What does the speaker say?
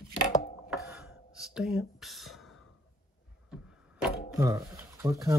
Stamps. All right, what kind